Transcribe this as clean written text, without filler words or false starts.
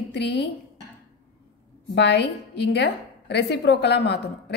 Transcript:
3 by இங்கே ரெசிப்ரோக்கலாக மாற்றணும்.